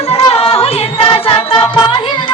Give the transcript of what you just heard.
येता जाता पाहिल.